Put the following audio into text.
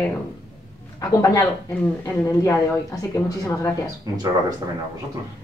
acompañado en el día de hoy. Así que muchísimas gracias. Muchas gracias también a vosotros.